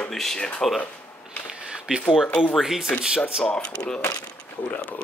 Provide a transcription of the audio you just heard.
This shit. Hold up. Before it overheats and shuts off. Hold up. Hold up. Hold up.